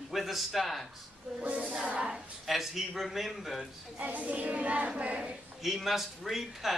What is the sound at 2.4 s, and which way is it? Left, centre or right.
Speech, centre.